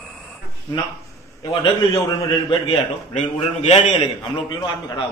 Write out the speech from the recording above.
ना, एक बार देख लीजिए, उधर में बैठ गया तो, लेकिन उधर में गया नहीं है, लेकिन हम लोग तीनों आदमी खड़ा।